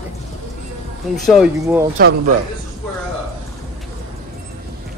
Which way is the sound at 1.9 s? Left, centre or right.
Right.